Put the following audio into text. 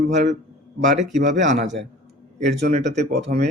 বারে কীভাবে আনা যায়। এর জন্য এটাতে প্রথমে।